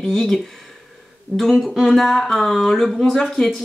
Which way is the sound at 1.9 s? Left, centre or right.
Centre.